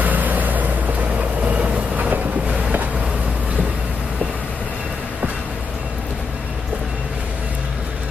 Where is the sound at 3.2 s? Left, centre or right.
Right.